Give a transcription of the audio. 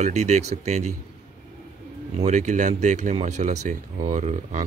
Quality देख सकते हैं जी, मोहरे की लेंथ देख लें माशाल्लाह से और।